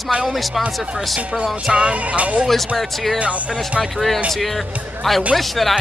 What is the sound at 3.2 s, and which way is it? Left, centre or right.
Music, right.